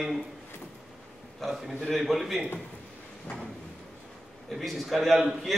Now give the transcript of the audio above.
Θα θυμηθείτε οι υπόλοιποι. Επίσης, κάτι άλλο. Ποιοι